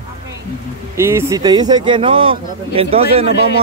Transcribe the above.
Y si te dice que no, entonces nos vamos.